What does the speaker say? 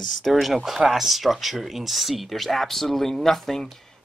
There is no class structure in C. There's absolutely nothing.